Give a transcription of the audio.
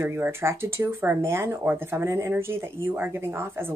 You are attracted to for a man, or the feminine energy that you are giving off as a